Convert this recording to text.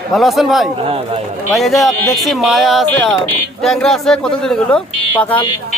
ভালো আছেন ভাই? হ্যাঁ ভাই। ভাই, এই যে দেখছি মায়া আছে, ট্যাংরা আছে, কত দিন এগুলো পাকাল?